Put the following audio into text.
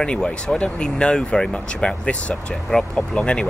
Anyway, so I don't really know very much about this subject, but I'll pop along anyway.